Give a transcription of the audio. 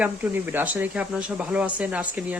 Welcome to new video. আশা রেখে আপনারা সব ভালো আছেন। আজকে নিয়ে